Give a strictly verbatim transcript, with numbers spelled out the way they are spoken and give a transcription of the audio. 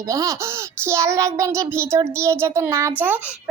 হ্যাঁ, খেয়াল রাখবেন যে ভিতর দিয়ে যাতে না যায়।